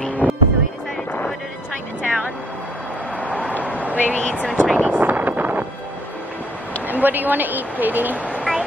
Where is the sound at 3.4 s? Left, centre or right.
Left.